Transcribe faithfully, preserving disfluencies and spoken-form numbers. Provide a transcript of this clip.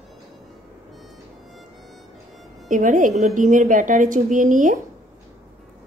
এবারে এগুলো ডিমের ব্যাটারে চুবিয়ে নিয়ে।